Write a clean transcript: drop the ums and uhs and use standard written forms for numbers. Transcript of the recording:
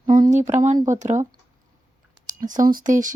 नोंदणी प्रमाणपत्र संस्थेशी.